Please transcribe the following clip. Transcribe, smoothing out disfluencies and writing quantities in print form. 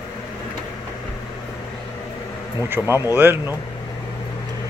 Mucho más moderno.